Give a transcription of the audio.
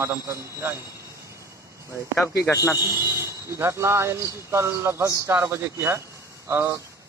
Postmortem करने के लिए आए हैं। कब की घटना थी? ये घटना यानी कि कल लगभग 4 बजे की है और।